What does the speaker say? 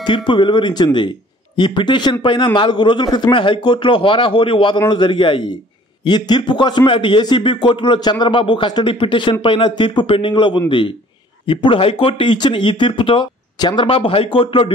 తీర్పు వెలువరించింది. ఈ పిటిషన్ పైన 4 రోజుల క్రితమే హైకోర్టులో హోరాహోరీ వాదనలు జరిగాయి. ఈ తీర్పు కోసమే అటు ఏసీబీ కోర్టులో చంద్రబాబు కస్టడీ పిటిషన్ పైన తీర్పు పెండింగ్లో ఉంది. ఇప్పుడు హైకోర్టు ఇచ్చిన ఈ తీర్పుతో చంద్రబాబు హైకోర్టులో